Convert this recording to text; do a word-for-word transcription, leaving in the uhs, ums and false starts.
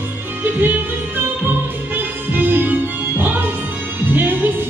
Где мы с тобой танцуем вальс, где мы с